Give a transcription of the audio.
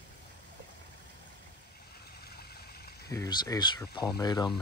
Here's Acer palmatum